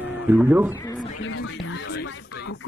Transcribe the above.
Here we go.